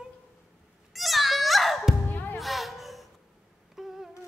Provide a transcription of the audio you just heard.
Ja.